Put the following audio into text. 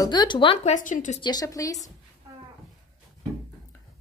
Good. One question to Stesha, please.